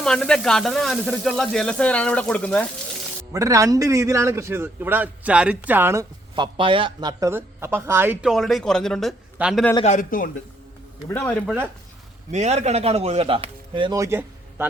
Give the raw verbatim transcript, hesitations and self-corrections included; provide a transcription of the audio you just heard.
മണ്ണിന്റെ ഘടന അനുസരിച്ചുള്ള ജലസേചനമാണ് ഇവിടെ കൊടുക്കുന്നത്. ഇവിടെ രണ്ട് രീതിയിലാണ് കൃഷി ചെയ്തത്. ഇവിടെ ചരിച്ചാണ് പപ്പായ നട്ടത്. അപ്പൊ ഹൈറ്റ് ഓൾറെഡി കുറഞ്ഞിട്ടുണ്ട്, തണ്ടിന് നല്ല കരുത്തുമുണ്ട്. ഇവിടെ വരുമ്പോൾ നേർ കണക്കാണ് പോയത് കേട്ടാ. ഏ, നോക്കിയേ.